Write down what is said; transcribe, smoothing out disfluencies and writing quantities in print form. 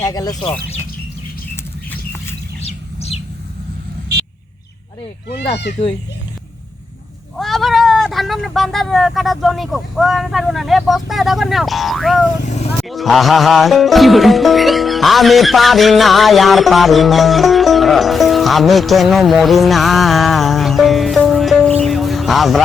হ্যাঁ গেল চ। আরে কোন যাচ্ছিস তুই? ও আবার ধান বান্দার কাটার জন্য কো, ও আমি পারবো না, এ বস্তা দেখো নাও। ও আহা, আমি পারি না আর পারি না, আমি কেন মরি না? আজ।